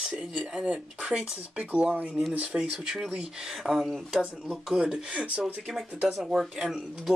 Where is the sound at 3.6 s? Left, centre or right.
Centre.